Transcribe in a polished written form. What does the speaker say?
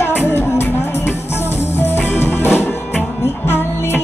Will be mine someday. Down the alley.